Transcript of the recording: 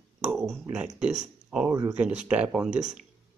go like this, or you can just tap on this.